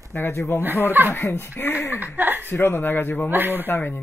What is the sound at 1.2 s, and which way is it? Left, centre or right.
Speech, left.